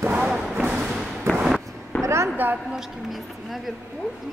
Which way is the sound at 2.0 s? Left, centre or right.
Right.